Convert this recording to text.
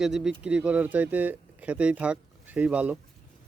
KG বিক্রি করার চাইতে খেতেই থাক, সেই ভালো।